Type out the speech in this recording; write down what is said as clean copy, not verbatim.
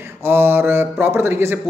और प्रॉपर तरीके से।